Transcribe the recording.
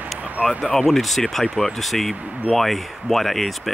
I wanted to see the paperwork to see why that is, but